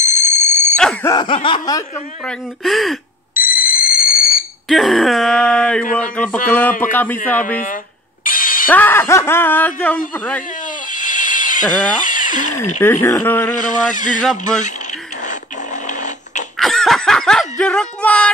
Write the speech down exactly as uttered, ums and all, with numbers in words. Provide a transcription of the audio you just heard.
Cempreng. Iwak kelepek-kelepek habis habis. Cempreng. Iki lho mati sabes. Jeruk.